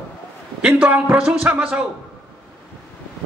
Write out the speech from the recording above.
Kintu ang prosongsa ma sao.